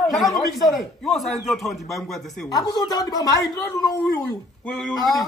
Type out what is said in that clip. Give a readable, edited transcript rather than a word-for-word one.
Zvakangomikisa kudai. Iwe usaita taundi ba nguva dzese. Akuzo taundi ba mhai, ndinoti uno uyu uyu. Uyu uyu.